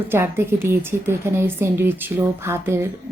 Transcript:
Chart দেখে দিয়েছি। তো এখানে স্যান্ডউইচ ছিল, ভাতের।